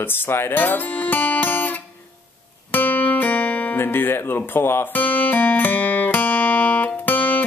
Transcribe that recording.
Let's slide up, and then do that little pull off.